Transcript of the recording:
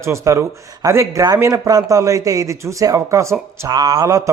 చూస్తారు. అదే గ్రామీణ ప్రాంతాల్లో అయితే ఇది చూసే అవకాశం చాలా.